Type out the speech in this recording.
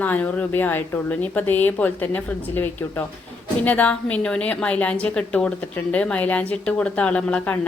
400 രൂപയേ ആയിട്ടുള്ളൂ. ഇനിയിപ്പോൾ അതേപോലെ തന്നെ ഫ്രിഡ്ജിൽ വെക്കും കേട്ടോ. പിന്നെ ഇതാ മിന്നൂന് മൈലാഞ്ചിയൊക്കെ ഇട്ട് കൊടുത്തിട്ടുണ്ട്. മൈലാഞ്ചി ഇട്ട് കൊടുത്ത ആൾ നമ്മളെ.